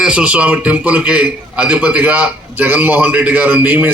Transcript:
స్వామి టెంపుల్కి అధిపతిగా జగన్మోహన్ రెడ్డి గారు.